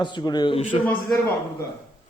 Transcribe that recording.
Nasıl çıkılıyor Yusuf? Güzel malzemeler var burada.